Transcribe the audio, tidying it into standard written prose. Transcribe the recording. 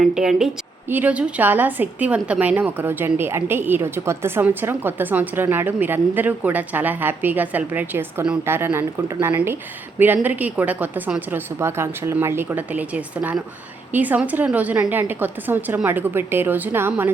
అంటే అండి, ఈరోజు చాలా శక్తివంతమైన ఒక రోజు అండి. అంటే ఈరోజు కొత్త సంవత్సరం నాడు మీరందరూ కూడా చాలా హ్యాపీగా సెలబ్రేట్ చేసుకొని ఉంటారని అనుకుంటున్నానండి. మీరందరికీ కూడా కొత్త సంవత్సరం శుభాకాంక్షలు మళ్ళీ కూడా తెలియజేస్తున్నాను. ఈ సంవత్సరం రోజునండి, అంటే కొత్త సంవత్సరం అడుగుపెట్టే రోజున మనం